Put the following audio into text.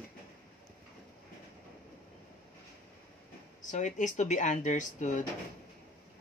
So it is to be understood.